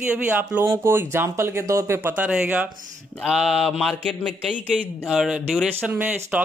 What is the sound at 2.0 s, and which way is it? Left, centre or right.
Speech, right.